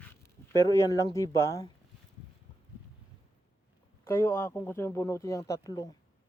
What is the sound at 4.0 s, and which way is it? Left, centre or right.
Speech, centre.